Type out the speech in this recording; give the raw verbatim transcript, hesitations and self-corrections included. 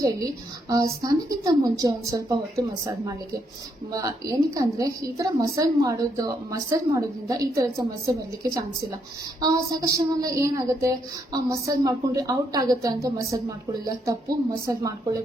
ಹೇಳಿ ಆ, ಸ್ನಾನಕ್ಕಿಂತ ಮುಂಚೆ ಒಂದು ಸ್ವಲ್ಪ ಹೊತ್ತು ಮಸಾಜ್ ಮಾಡಲಿಕ್ಕೆ. ಏನಕ್ಕಂದರೆ ಈ ಥರ ಮಸಾಜ್ ಮಾಡೋದು ಮಸಾಜ್ ಮಾಡೋದ್ರಿಂದ ಈ ಥರದ ಸಮಸ್ಯೆ ಬರಲಿಕ್ಕೆ ಚಾನ್ಸ್ ಇಲ್ಲ. ಆ, ಸಾಕಷ್ಟು ಜನ ಏನಾಗುತ್ತೆ, ಮಸಾಜ್ ಮಾಡ್ಕೊಂಡ್ರೆ ಔಟ್ ಆಗುತ್ತೆ ಅಂತ ಮಸಾಜ್ ಮಾಡ್ಕೊಳ್ಳಿಲ್ಲ. ತಪ್ಪು, ಮಸಾಜ್ ಮಾಡ್ಕೊಳ್ಳೇ.